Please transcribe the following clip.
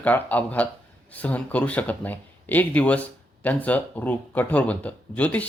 काळ अपघात सहन करू शकत नाही. एक दिवस त्यांचं रूप कठोर बनतं. ज्योतिष.